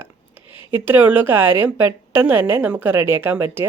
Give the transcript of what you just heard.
ഇത്രയേ ഉള്ളൂ കാര്യം. പെട്ടെന്ന് തന്നെ നമുക്ക് റെഡിയാക്കാൻ പറ്റിയ.